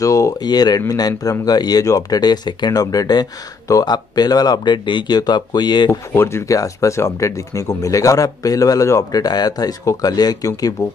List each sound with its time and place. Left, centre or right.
0.0 s speech: left
0.4 s speech: left
5.9 s speech: left
9.2 s speech: left